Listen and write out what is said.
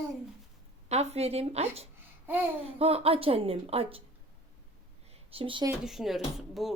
Aferin, aç. Ha, aç annem, aç. Şimdi şey düşünüyoruz. Bu.